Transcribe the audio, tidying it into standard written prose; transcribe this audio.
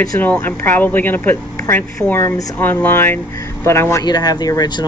Original. I'm probably going to put print forms online, but I want you to have the original.